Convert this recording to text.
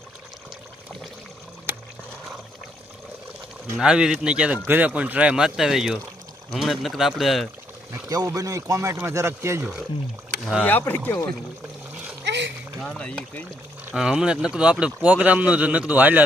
અને આવી રીતના ક્યારેક ઘરે પણ ટ્રાય મારતા રહેજો. હમણાં જ નકર આપણે ને કેવું બન્યું એ કોમેન્ટમાં જરાક કહેજો. હા. આપણે કેવાનું. ના ના, એ કઈ. હા, હમણાં જ નકરું આપણે પ્રોગ્રામનું જ નકરું હાલ્યા.